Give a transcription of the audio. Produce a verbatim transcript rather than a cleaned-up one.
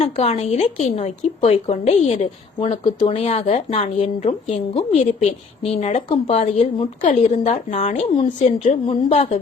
உனக்கான இலக்கை நோக்கி போய்க்கொண்டே இரு. உனக்கு துணையாக நான் என்றும் எங்கும் இருப்பேன். நீ நடக்கும் பாதையில் முட்கள் இருந்தால் நானே முன் சென்று முன்பாக.